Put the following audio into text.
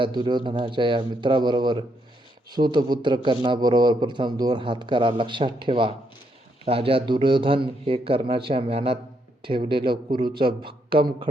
दुर्योधनाच्या या मित्राबरोबर, सूतपुत्र कर्णाबरोबर प्रथम दोन हात करा. लक्षात ठेवा, राजा दुर्योधन हे कर्णाच्या म्यानात ठेवलेलं कुरूचं भक्कम.